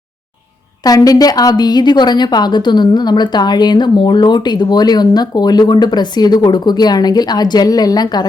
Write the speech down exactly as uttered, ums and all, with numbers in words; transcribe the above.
തണ്ടിന്റെ ആ വീതി കുറഞ്ഞ ഭാഗത്തു നിന്ന് നമ്മൾ താഴേന്ന് മുകളിലോട്ട് ഇതുപോലെ ഒന്ന് കോലുകൊണ്ട് പ്രസ് ചെയ്ത് കൊടുക്കുകയാണെങ്കിൽ ആ ജെല്ലെല്ലാം കറക്റ്റ്.